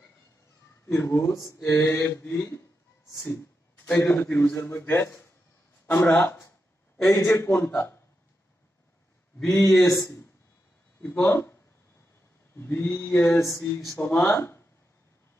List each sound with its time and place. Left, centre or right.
0.8 s mantra: left
3.1 s speech: left
4.2 s a man's voice: left
5.9 s a man's voice: centre
7.2 s a man's voice: left
7.5 s mantra: left
9.4 s speech: centre
9.8 s a man's voice: left
11.0 s speech: left
12.5 s a man's voice: left
13.4 s a man's voice: left
13.8 s mantra: left
14.3 s speech: left